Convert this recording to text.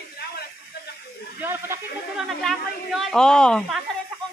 Jol, padakit ko tulo naglangoy, Jol. Oh. Pasa rin sa kong.